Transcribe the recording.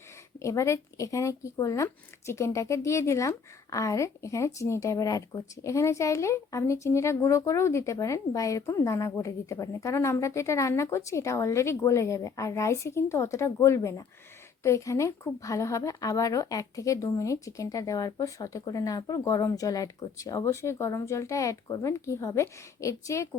এবারে এখানে কি করলাম, চিকেনটাকে দিয়ে দিলাম আর এখানে চিনিটা এবার অ্যাড করছি। এখানে চাইলে আপনি চিনিটা গুঁড়ো করেও দিতে পারেন বা এরকম দানা করে দিতে পারেন, কারণ আমরা তো এটা রান্না করছি, এটা অলরেডি গলে যাবে আর রাইসে কিন্তু অতটা গলবে না। তো এখানে খুব ভালোভাবে আবারও 1 থেকে 2 মিনিট চিকেনটা দেওয়ার পর সতে করে নেওয়ার পর গরম জল অ্যাড করছি। অবশ্যই গরম জলটা অ্যাড করবেন, কি হবে এর যে।